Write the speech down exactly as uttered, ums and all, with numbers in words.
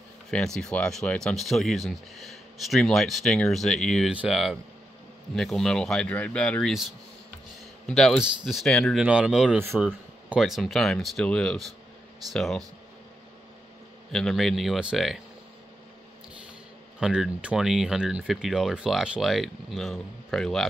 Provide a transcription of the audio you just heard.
Fancy flashlights. I'm still using Streamlight Stingers that use uh, nickel metal hydride batteries. But that was the standard in automotive for quite some time and still is. So, and they're made in the U S A. hundred twenty, hundred fifty dollar flashlight. No, probably last.